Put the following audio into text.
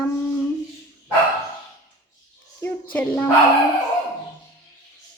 Cute Chellam.